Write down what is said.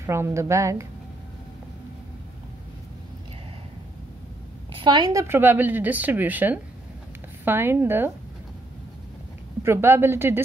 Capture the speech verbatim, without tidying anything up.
From the bag. Find the probability distribution. Find the probability